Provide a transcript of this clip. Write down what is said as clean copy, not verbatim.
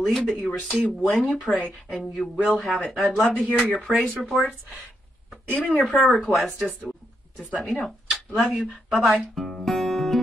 Believe that you receive when you pray, and you will have it. I'd love to hear your praise reports, even your prayer requests. Just let me know. Love you. Bye-bye.